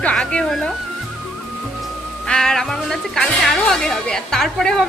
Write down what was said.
আগে হলো, আর আমার মনে হচ্ছে কালকে আরো আগে হবে, আর তারপরে হবে।